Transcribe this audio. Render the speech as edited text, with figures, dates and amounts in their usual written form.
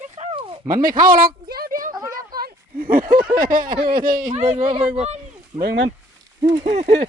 มันไม่เข้าหรอก เดี๋ยวเดี๋ยวขยับก่อน เบิ่งเบิ่งเบิ่งเบิ่งมัน